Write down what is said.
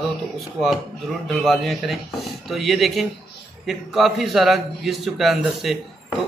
हो तो उसको आप ज़रूर डलवा लिया करें। तो ये देखें, ये काफ़ी सारा घिस चुका है अंदर से। तो।